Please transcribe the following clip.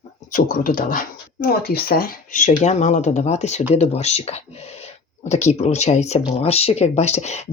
Цукру додала. Ну от і все, що я мала додавати сюди до борщика. Отакий виходить борщик, як бачите.